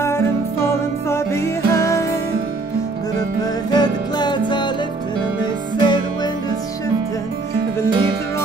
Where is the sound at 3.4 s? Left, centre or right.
Centre.